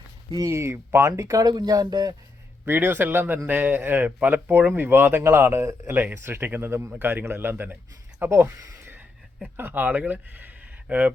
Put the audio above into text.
ഈ പാണ്ടിക്കാട് കുഞ്ഞാന്റെ വീഡിയോസ് എല്ലാം തന്നെ പലപ്പോഴും വിവാദങ്ങളാണ് അല്ലേ സൃഷ്ടിക്കുന്നതും കാര്യങ്ങളെല്ലാം തന്നെ. അപ്പോൾ ആളുകൾ